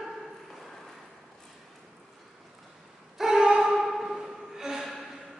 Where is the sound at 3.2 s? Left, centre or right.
Centre.